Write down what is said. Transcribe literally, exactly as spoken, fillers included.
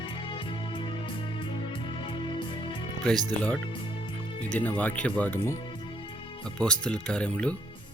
Praise the Lord. ఈ దిన వాక్య భాగము అపోస్తుల కార్యములు.